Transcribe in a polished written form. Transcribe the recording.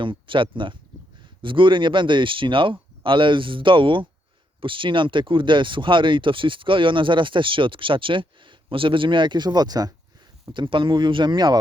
Ją przetnę. Z góry nie będę jej ścinał, ale z dołu pościnam te kurde suchary i to wszystko i ona zaraz też się odkrzaczy. Może będzie miała jakieś owoce. Ten pan mówił, że miała.